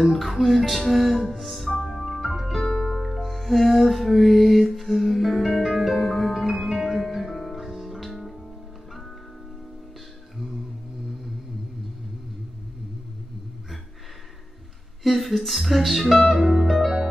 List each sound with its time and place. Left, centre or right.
0.0 s music: centre
2.6 s music: centre
2.9 s music: centre
10.3 s music: centre
15.0 s music: centre